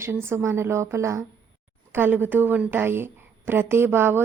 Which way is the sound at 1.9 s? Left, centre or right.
Right.